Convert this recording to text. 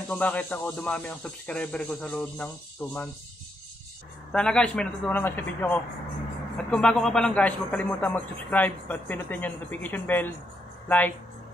Kung bakit ako dumami ang subscriber ko sa loob ng 2 months. Sana guys, may natutunan ka sa video ko. At kung bago ka pa lang guys, huwag kalimutan mag-subscribe at pindutin yung notification bell, like,